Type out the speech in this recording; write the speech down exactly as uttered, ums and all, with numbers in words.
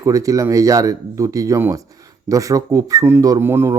করেছিলাম। এই যে আর দুটি যমজ। দর্শক, খুব সুন্দর মনোরম।